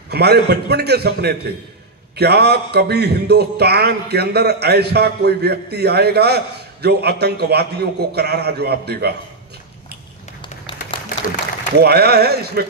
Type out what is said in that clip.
हमारे बचपन के सपने थे, क्या कभी हिंदुस्तान के अंदर ऐसा कोई व्यक्ति आएगा जो आतंकवादियों को करारा जवाब देगा? वो आया है, इसमें।